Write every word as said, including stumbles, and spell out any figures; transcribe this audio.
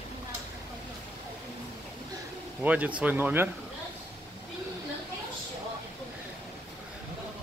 Вводит свой номер.